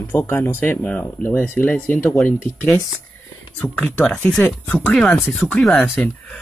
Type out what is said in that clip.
Enfoca, no sé, bueno, le voy a decirle 143 suscriptores. Así se, suscríbanse, suscríbanse.